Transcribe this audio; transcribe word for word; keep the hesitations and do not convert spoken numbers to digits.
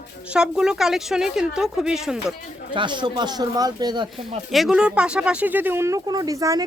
সবগুলো কালেকশনই কিন্তু খুবই সুন্দর। চারশো পাঁচশোর মাল পেয়ে যাচ্ছেন মাত্র। এগুলোর পাশাপাশি যদি অন্য কোনো ডিজাইনের।